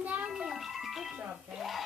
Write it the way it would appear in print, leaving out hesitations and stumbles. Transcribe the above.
Down here. Good job, Kay.